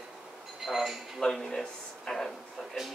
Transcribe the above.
Loneliness and like a